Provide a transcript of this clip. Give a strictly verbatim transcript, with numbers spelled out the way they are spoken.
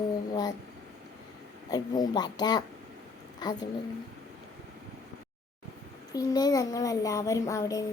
ഒരു പൂമ്പാറ്റ. അത് പിന്നെ ഞങ്ങളെല്ലാവരും അവിടെ.